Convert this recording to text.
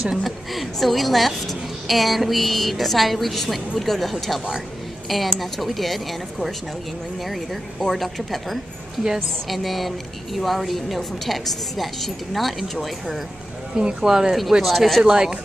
So we left, and we decided we just would go to the hotel bar. And that's what we did. And of course, no Yuengling there either, or Dr. Pepper. Yes. And then you already know from texts that she did not enjoy her pina colada, which tasted like